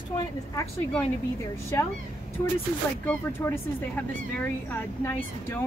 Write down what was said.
One is actually going to be their shell. Tortoises like gopher tortoises, they have this very nice dome.